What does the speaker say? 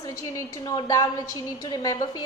Which you need to note down, which you need to remember for.